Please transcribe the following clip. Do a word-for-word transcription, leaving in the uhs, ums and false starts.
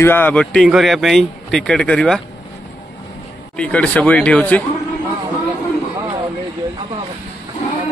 ଯିବା ବୋଟିଂ କରିବା ପାଇଁ, ଟିକେଟ କରିବା। ଟିକେଟ ସବୁ ଏଇଠି ହଉଛି।